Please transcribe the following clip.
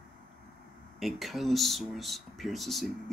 Ankylosaurus appearances in